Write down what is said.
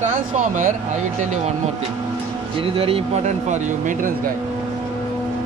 Transformer, I will tell you one more thing. It is very important for you maintenance guy.